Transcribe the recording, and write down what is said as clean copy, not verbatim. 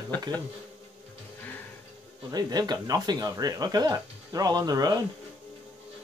Look at him. Well, they've got nothing over here. Look at that. They're all on their own.